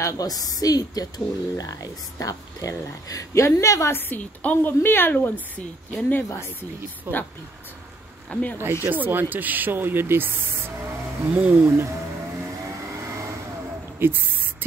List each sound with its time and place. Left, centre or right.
0.0 s speech: left
3.9 s a woman's voice: left
7.1 s speech: right
8.3 s speech: centre
8.8 s speech: right
14.0 s speech: right